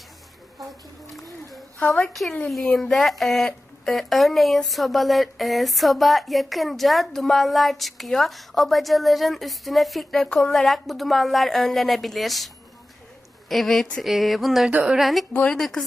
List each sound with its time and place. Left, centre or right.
2.5 s speech: centre
13.5 s speech: centre
14.7 s a woman's voice: centre
14.9 s a woman's voice: centre